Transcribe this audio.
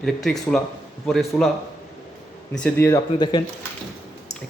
Electric চুলা, উপরে চুলা, নিচে দিয়ে আপনি দেখেন।